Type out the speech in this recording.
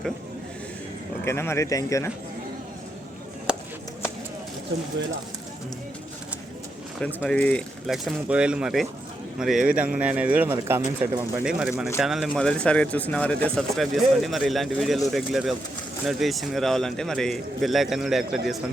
ఓకేనా మరి, thank యూనా. Friends, మరి 1,30,000. మరి ఏ విధంగా ఉన్నాయనేది కూడా మరి కామెంట్స్ అయితే పంపండి. మరి మన ఛానల్ని మొదటిసారిగా చూసిన వారైతే సబ్స్క్రైబ్ చేసుకోండి. మరి ఇలాంటి వీడియోలు రెగ్యులర్గా నోటిఫికేషన్గా రావాలంటే మరి బెల్ ఐకాన్ కూడా యాక్టివేట్ చేసుకోండి.